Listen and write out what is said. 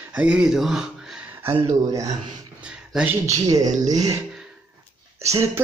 Hai capito? Allora, la CGIL se l'è